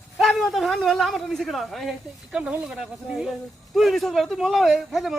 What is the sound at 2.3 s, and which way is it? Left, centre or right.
Speech, centre.